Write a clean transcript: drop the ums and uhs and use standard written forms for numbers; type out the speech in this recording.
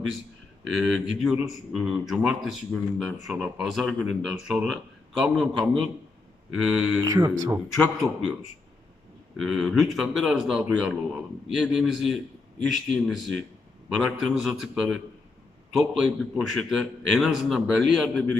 Biz gidiyoruz cumartesi gününden sonra, pazar gününden sonra kamyon kamyon çöp topluyoruz. Lütfen biraz daha duyarlı olalım. Yediğinizi, içtiğinizi, bıraktığınız atıkları toplayıp bir poşete en azından belli yerde bir.